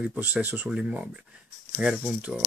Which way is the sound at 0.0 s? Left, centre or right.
Right.